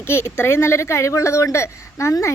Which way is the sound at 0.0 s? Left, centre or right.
Left.